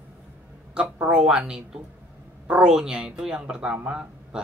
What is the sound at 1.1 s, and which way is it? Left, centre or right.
Speech, centre.